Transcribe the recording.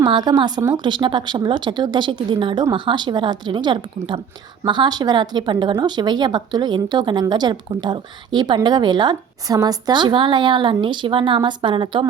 మాఘమాసము కృష్ణపక్షంలో చతుర్దశి తిథి నాడు మహాశివరాత్రిని జరుపుకుంటాం. మహాశివరాత్రి పండుగను శివయ్య భక్తులు ఎంతో ఘనంగా జరుపుకుంటారు. ఈ పండుగ వేళ సమస్త శివాలయాలన్నీ శివనామ స్మరణతో.